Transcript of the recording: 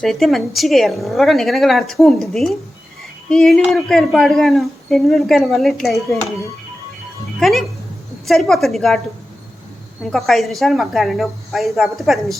అయితే మంచిగా ఎర్రగా నిగనిగలాడుతూ ఉంటుంది. ఈ ఎండుమిరపకాయలు పాడుగాను, ఎండుమిరపకాయల వల్ల ఇట్లా అయిపోయింది ఇది. కానీ సరిపోతుంది ఘాటు. ఇంకొక 5 నిమిషాలు మగ్గాలండి, 5 కాకపోతే 10 నిమిషాలు.